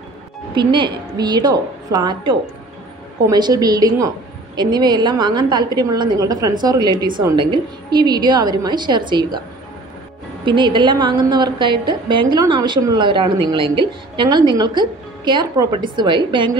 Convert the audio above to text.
പിന്നെ വീടോ ഫ്ലാറ്റോ കൊമേഴ്ഷ്യൽ ബിൽഡിങ്ങോ എന്നിവയെല്ലാം വാങ്ങാൻ താല്പര്യമുള്ള നിങ്ങളുടെ ഫ്രണ്ട്സോ റിലേറ്റീവ്സോ ഉണ്ടെങ്കിൽ ഈ വീഡിയോ അവരുമായി ഷെയർ ചെയ്യുക. പിന്നെ ഇതെല്ലാം വാങ്ങുന്നവർക്കായിട്ട് ബാങ്ക് ലോൺ ആവശ്യമുള്ളവരാണ് നിങ്ങളെങ്കിൽ ഞങ്ങൾ നിങ്ങൾക്ക് കെയർ പ്രോപ്പർട്ടീസ് വഴി ബാങ്ക്